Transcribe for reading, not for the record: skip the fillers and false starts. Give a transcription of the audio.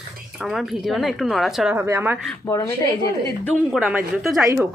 আমার ভিডিও না একটু নড়াচড়া হবে, আমার বড় মেয়েটা এই যে দুম করে আমায় দিল। তো যাই হোক।